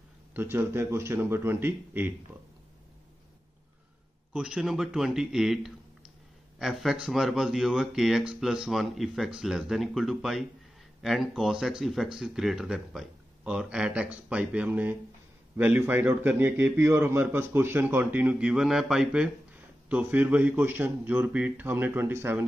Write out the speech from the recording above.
तो चलते हैं क्वेश्चन नंबर 28 पर। Question number 28, f x हमारे पास दिया हुआ है k x plus 1 if x less than equal to pi and cos x if x is greater than pi, और एट एक्स पाई पे हमने value find out करनी है के पी, और हमारे पास question continue given है पाई पे, तो फिर वही क्वेश्चन जो रिपीट हमने 27।